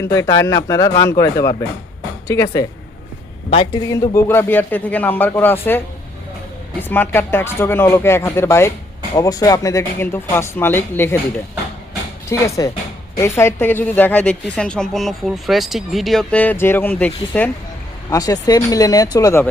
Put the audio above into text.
কিন্তু এই টায়ার নিয়ে আপনারা রান করাইতে পারবেন, ঠিক আছে। বাইকটিতে কিন্তু বগুড়া বিআরটি থেকে নাম্বার করা আছে, smart card, tax token, অলোকে এক হাতের বাইক। অবশ্যই আপনাদেরকে কিন্তু ফার্স্ট মালিক লিখে দিবে, ঠিক আছে। এই সাইড থেকে যদি দেখায়, দেখতেছেন সম্পূর্ণ ফুল ফ্রেশ, ঠিক ভিডিওতে যেরকম দেখতেছেন আসে সেম মিলে নিয়ে চলে যাবে।